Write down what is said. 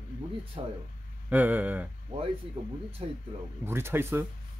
물이 차요. 예. 와 있으니까 물이 차 있더라고. 물이 차 있어요?